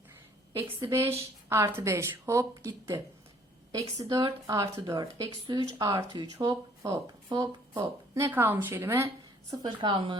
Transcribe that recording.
Eksi 5 artı 5 hop gitti. Eksi 4 artı 4. Eksi 3 artı 3 hop hop hop hop. Ne kalmış elime? 0 kalmış.